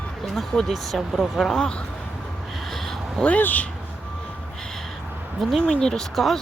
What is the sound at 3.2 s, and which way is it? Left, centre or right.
Speech, centre.